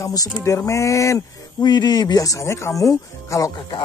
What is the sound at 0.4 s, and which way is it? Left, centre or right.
Speech, left.